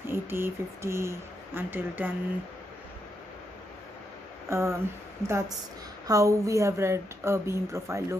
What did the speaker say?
80, 50 until 10. That's how we have read a beam profile.